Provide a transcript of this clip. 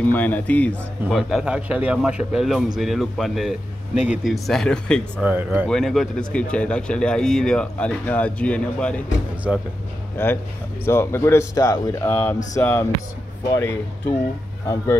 Mind at ease. But that's actually a mash up your lungs when you look on the negative side effects. Right. When you go to the scripture, it actually a heal you and it not drain your body. Exactly. Right? So we're going to start with Psalms 42 and verse